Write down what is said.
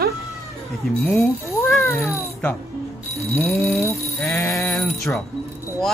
And he move and stop. Move and drop.